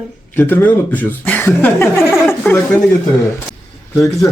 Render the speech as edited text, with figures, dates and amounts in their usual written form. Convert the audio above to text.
Getirmeyi unutmuşuz. Kulaklığını getirmiyor. Öykücü.